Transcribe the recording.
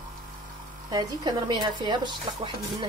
هادي كنرميها فيها باش تطلق واحد البنه.